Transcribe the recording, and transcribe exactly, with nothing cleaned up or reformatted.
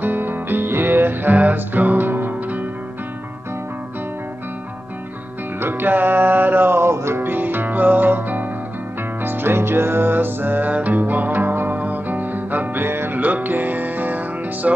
A year has gone. Look at all the people, strangers, everyone. I've been looking so.